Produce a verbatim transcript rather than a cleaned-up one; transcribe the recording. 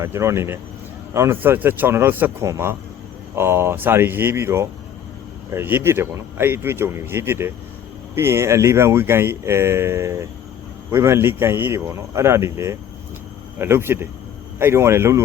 ကျွန်တော်အနေနဲ့နှစ်ထောင့်ဆယ့်ခြောက် နှစ်ထောင့်ဆယ့်ခုနစ်မှာအာစာတွေရေးပြီးတော့အဲရေးပစ်တယ်ပေါ့နော်အဲ့ဒီအတွေ့အကြုံတွေကိုရေးပစ်တယ်ပြီးရင်လေပန်ဝေကန်အဲဝေဖန်လေကန်ရေးတွေပေါ့နော်အဲ့ဒါတွေလည်းလုပ်ဖြစ်တယ်အဲ့တုန်းကလည်းလုပ်လို့။